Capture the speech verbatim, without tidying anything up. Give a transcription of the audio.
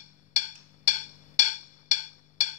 (no speech)